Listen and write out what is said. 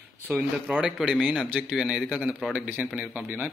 so இந்த ப்ராடக்ட்டோட main objective என்ன, எதுக்காக அந்த ப்ராடக்ட் டிசைன் பண்ணியிருக்கோம் அப்படின்னா,